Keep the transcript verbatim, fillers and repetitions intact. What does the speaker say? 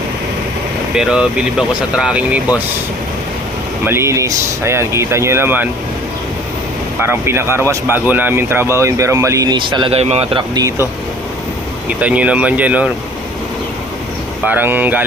Pero bilib ako sa trucking ni boss. Malinis. Ayan, kita nyo naman. Parang pinakarwas bago namin trabahuin, pero malinis talaga yung mga truck dito. Kita nyo naman dyan, no? Parang galing